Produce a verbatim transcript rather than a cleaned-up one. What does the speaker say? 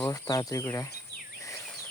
অবস্থা আছে করে।